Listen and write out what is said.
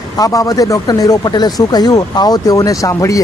આ બાબતે ડોક્ટર નીરવ પટેલે શું કહ્યું, આવો તેઓને સાંભળીએ.